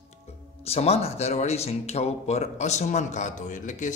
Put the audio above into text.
સમાન આધારવાળી સંખ્યાઓ પર અસમાન ઘાત હોય, એટલે કે.